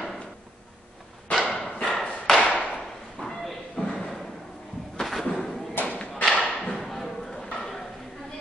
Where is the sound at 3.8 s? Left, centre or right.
Left.